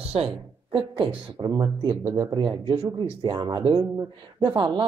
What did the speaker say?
Che questo permetteva di pregare Gesù Cristo e la Madonna di fare la.